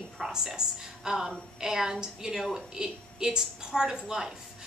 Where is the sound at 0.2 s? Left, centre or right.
Centre.